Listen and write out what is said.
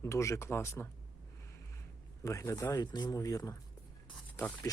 Дуже класно. Виглядають неймовірно. Так,